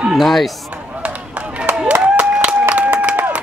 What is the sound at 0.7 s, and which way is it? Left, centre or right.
Run, right.